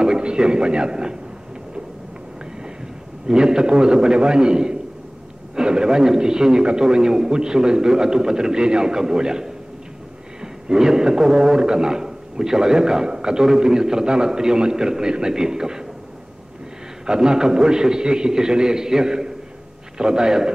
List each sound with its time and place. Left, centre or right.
0.2 s speech: right
3.3 s a man's voice: right
17.0 s a man's voice: right